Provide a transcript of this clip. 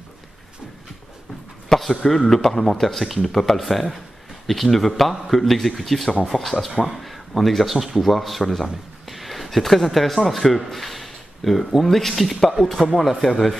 Parce que le parlementaire sait qu'il ne peut pas le faire et qu'il ne veut pas que l'exécutif se renforce à ce point en exerçant ce pouvoir sur les armées. C'est très intéressant parce que on n'explique pas autrement l'affaire Dreyfus.